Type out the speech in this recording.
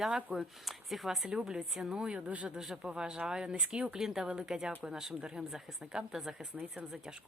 Дякую. Всіх вас люблю, ціную, дуже-дуже поважаю. Низький уклін та велике дякую нашим дорогим захисникам та захисницям за тяжку.